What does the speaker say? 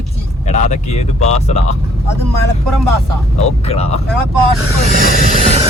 എടാ, അതൊക്കെ ഏത് ഭാഷടാ? അത് മലപ്പുറം ഭാഷ. ഓക്കെടാ. ഞങ്ങളെ പാട്ട്.